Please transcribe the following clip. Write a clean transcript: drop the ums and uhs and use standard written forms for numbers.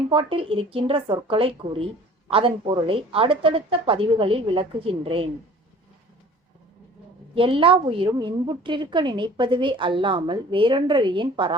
பயன்பாட்டில் இருக்கின்ற சொற்களை கூறி அதன் பொருளை அடுத்தடுத்த பதிவுகளில் விளக்குகின்றேன். எல்லா உயிரும் இன்புற்றிருக்க நினைப்பதுவே அல்லாமல் வேறொன்றியேன்.